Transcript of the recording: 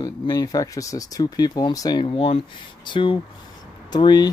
The manufacturer says 2 people. I'm saying 1, 2, 3.